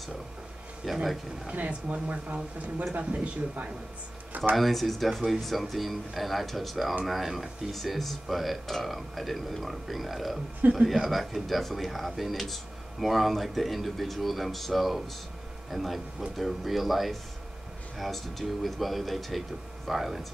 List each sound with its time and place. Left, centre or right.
0.8 s speech: centre
1.5 s speech: right
4.6 s speech: centre